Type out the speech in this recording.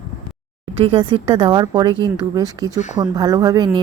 Citric অ্যাসিডটা দেওয়ার পরে কিন্তু বেশ কিছুক্ষণ ভালোভাবে।